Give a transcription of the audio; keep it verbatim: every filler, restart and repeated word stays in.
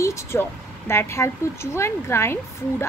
Each jaw that help to chew and grind food.